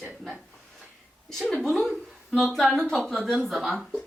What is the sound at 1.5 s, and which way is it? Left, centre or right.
A woman's voice, centre.